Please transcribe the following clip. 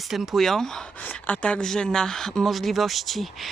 Występują, a także na możliwości.